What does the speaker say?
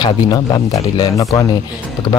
ခးသံနီၤ. ဘၣ်မတၤဒ်လဲၣ် နီၢ်ကီၢ်န့ၣ် ပကဘၣ်